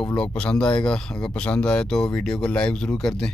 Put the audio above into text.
Vlog पसंद आएगा, अगर पसंद आए तो वीडियो को लाइक ज़रूर कर दें।